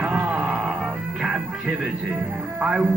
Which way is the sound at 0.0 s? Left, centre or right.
Centre.